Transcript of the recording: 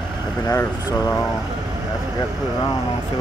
I've been out here for so long. I forgot to put it on. I don't feel